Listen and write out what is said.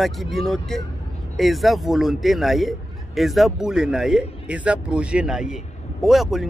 Bino te, eza volonté na ye, eza bule na ye, eza projet na ye oyo akolinga.